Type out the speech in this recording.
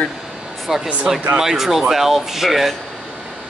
Fucking like mitral valve shit.